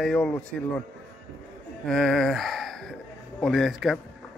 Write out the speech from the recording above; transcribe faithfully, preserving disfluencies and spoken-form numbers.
Ei ollut silloin. Äh, oli ehkä.